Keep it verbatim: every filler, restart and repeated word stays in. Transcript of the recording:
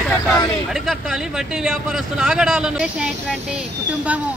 అరికట్టాలి వడ్డీ వ్యాపారస్తుల ఆగడాలను. చేసినటువంటి కుటుంబము.